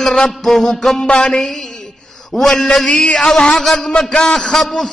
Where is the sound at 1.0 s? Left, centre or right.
Left.